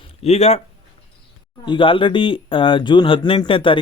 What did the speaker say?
ಈಗ already June 18ನೇ ತಾರೀಕು.